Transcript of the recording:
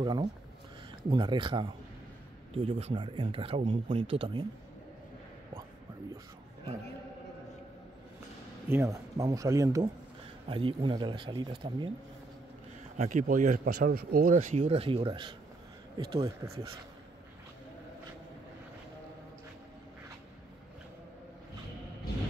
Órgano, una reja, digo yo que es un enrejado muy bonito también. Buah, maravilloso, maravilloso. Y nada, vamos saliendo. Allí una de las salidas también. Aquí podíais pasaros horas y horas y horas. Esto es precioso.